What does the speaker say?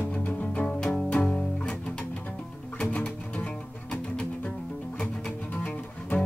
(no speech)